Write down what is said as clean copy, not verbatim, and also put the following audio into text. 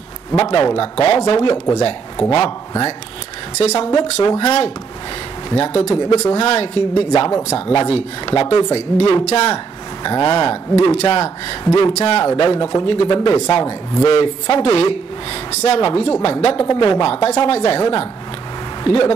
Bắt đầu là có dấu hiệu của rẻ, của ngon. Đấy. Sẽ xong bước số 2 nhà tôi thực hiện bước số 2 khi định giá bất động sản là gì? Là tôi phải điều tra. Điều tra ở đây nó có những cái vấn đề sau này. Về phong thủy, xem là ví dụ mảnh đất nó có mồ mả, tại sao lại rẻ hơn hẳn? Liệu nó